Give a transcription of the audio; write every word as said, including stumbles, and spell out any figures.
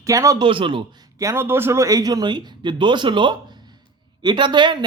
কেন দোষ হলো? কেন দোষ হলো? এই জন্যই যে দোষ হলো এটাতে।